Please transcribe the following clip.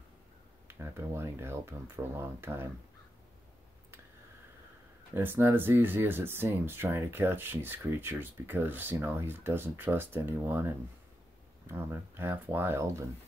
And I've been wanting to help him for a long time. And it's not as easy as it seems trying to catch these creatures because, you know, he doesn't trust anyone, and well, they're half wild and